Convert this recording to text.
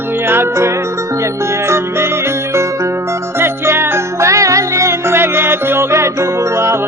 ရာကွယ် ပြက်မြဲရွေးလူ လက်ချက်ပွဲလေးနွဲခဲ့ပျော်ခဲ့တို့ဘဝပ